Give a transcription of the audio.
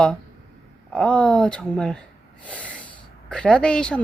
정말 그라데이션.